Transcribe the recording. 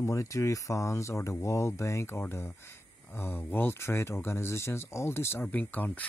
Monetary Funds or the World Bank or the World Trade Organizations, all these are being controlled.